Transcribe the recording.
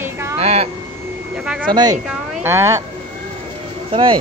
À. Cho ba coi. Sunny. Coi. À. Sunny.